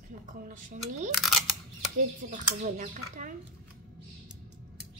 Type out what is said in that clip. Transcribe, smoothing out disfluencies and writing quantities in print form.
מקום לשני, זה בכוונה קטן.